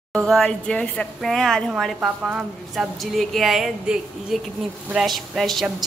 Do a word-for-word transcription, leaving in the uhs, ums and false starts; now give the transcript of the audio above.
तो गाइस देख सकते हैं आज हमारे पापा हम सब्जी लेके आए। देख लीजिए कितनी फ्रेश फ्रेश सब्जी।